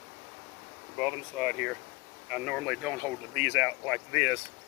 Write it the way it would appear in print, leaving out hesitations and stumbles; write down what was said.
The bottom side here. I normally don't hold the bees out like this.